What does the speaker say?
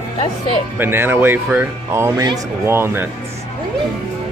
That's sick. Banana wafer, almonds, walnuts. Really?